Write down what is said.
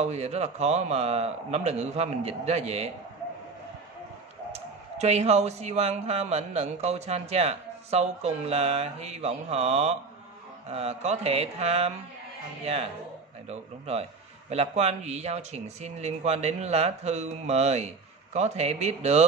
Thì rất là khó mà nắm được ngữ pháp, mình dịch rất là dễ. 最后希望他们能够参加. Sau cùng là hy vọng họ có thể tham gia. Đúng rồi. Vậy là quan于邀请信 liên quan đến lá thư mời có thể biết được.